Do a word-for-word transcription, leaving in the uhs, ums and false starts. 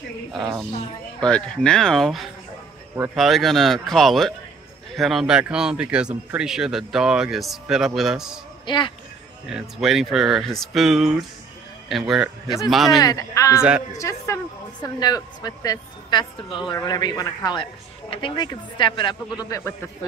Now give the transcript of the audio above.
Um, but now we're probably gonna call it, head on back home, because I'm pretty sure the dog is fed up with us. Yeah. And it's waiting for his food and where his mommy good. Um, is at. Just some, some notes with this festival or whatever you wanna call it. I think they could step it up a little bit with the food.